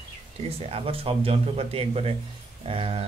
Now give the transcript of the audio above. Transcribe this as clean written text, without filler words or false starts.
ঠিক আছে? আবার সব যন্ত্রপাতি একবারে।